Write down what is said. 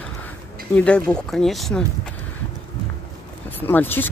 Не дай бог, конечно. Мальчишки.